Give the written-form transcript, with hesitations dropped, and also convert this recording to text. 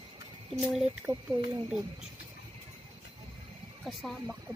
Inulit ko po yung video. Kasama ko.